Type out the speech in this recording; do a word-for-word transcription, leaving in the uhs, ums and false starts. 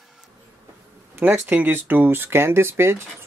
Next thing is to scan this page.